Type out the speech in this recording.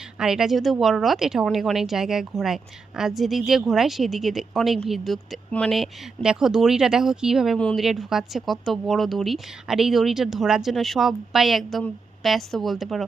আর এটা যেহেতু বড় রথ, এটা অনেক অনেক জায়গায় ঘোরায়, আর যেদিক দিয়ে ঘোরায় সেদিকে অনেক ভিড় দেখতে, মানে দেখো দড়িটা দেখো কীভাবে মন্দিরে ঢোকাচ্ছে, কত বড় দড়ি। আর এই দড়িটা ধরার জন্য সবাই একদম ব্যস্ত বলতে পারো।